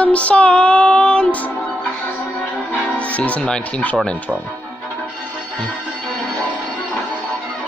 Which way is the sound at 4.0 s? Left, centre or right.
Centre.